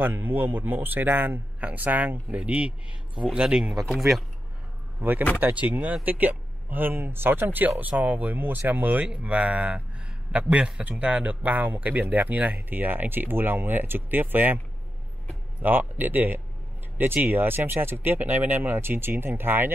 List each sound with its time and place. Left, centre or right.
0.0 s speech: right
1.6 s speech: right; by 3.7 s centre
5.4 s speech: right
15.6 s speech: right